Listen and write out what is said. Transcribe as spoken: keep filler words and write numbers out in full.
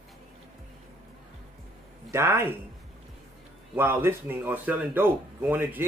Dying while listening or selling dope, going to jail.